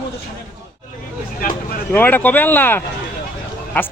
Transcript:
এটা কবে আনলা?